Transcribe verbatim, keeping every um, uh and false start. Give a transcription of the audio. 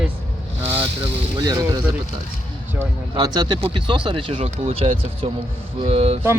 А, треба, Валери треба запитати. А це типу підсоса рычажок, виходить, в цьому? В, е, в Там.